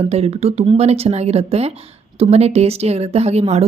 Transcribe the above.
ಅಂತ ಹೇಳ್ಬಿಟ್ಟು. ತುಂಬಾ ಚೆನ್ನಾಗಿರುತ್ತೆ, ತುಂಬಾ ಟೇಸ್ಟಿಯಾಗಿರುತ್ತೆ. ಹಾಗೆ ಮಾಡೋದು.